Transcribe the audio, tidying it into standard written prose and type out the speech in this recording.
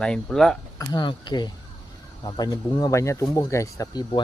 Lain pula. Okey. Nampaknya bunga banyak tumbuh guys, tapi buah.